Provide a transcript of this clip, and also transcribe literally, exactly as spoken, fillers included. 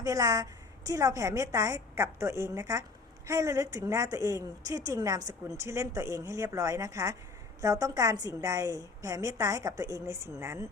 เวลาที่เราแผ่เมตตาให้กับตัวเองนะคะ ให้ระลึกถึงหน้าตัวเอง ชื่อจริงนามสกุลชื่อเล่นตัวเองให้เรียบร้อยนะคะ เราต้องการสิ่งใดแผ่เมตตาให้กับตัวเองในสิ่งนั้น